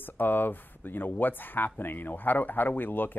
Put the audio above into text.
Of what's happening, how do we look